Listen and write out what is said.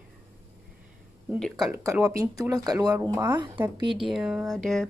Kat luar pintu lah, kat luar rumah. Tapi dia ada.